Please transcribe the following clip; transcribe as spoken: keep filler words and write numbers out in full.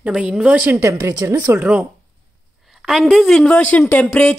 நம்ம இன்வர்ஷன் டெம்பரேச்சர்னு சொல்கிறோம். And this inversion temperature.